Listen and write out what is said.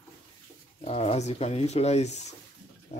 As you can utilize.